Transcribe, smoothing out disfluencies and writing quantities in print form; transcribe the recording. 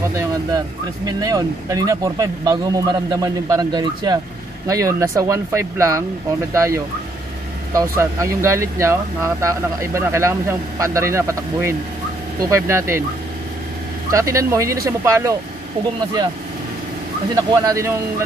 Na yung andar. 3 mil na yon. Kanina 4.5 bago mo maramdaman yung parang galit siya. Ngayon, nasa 1.5 lang, kung tayo. 1,000. Ang yung galit niya, oh, iba na. Kailangan mo siyang paandarin na, patakbuhin. 2.5 natin. Tsaka tinan mo, hindi na siya mapalo. Pugong na siya. Kasi nakuha natin yung